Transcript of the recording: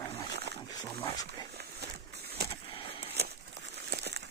Мать, сломаешь, блядь.